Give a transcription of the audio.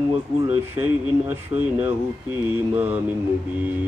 وكل شيء أحصيناه في إمام مبين.